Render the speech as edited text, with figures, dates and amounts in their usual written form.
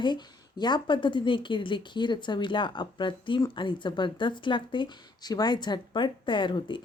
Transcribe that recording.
या पद्धतीने केलेली खीर चवीला अप्रतिम आणि जबरदस्त लागते, शिवाय झटपट तयार होते.